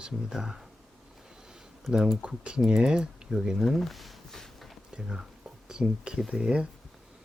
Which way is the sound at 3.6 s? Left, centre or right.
Centre.